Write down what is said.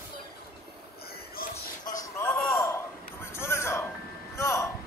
এই রাজ সিংহাসন আমার, তুমি চলে যাও। না।